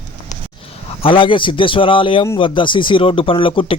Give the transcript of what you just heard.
అలాగే సిద్ధేశ్వరాలయం వద్ద CC road పనులకు